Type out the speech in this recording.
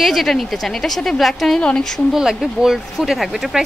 যেটা নিতে চান, এটার সাথে ব্ল্যাকটা নিলে অনেক সুন্দর লাগবে, বোল্ড ফুটে থাকবে। এটা প্রাইস।